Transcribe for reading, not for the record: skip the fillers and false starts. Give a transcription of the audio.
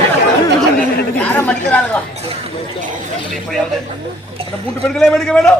யாரும் மதிக்கிறாளுங்க. எப்படியாவது அந்த மூன்று பெண்களையும் எடுக்க வேண்டும்.